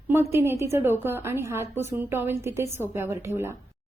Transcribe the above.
मग तिने तिचं डोकं आणि हात पुसून टॉवेल तिथेच सोफ्यावर ठेवला.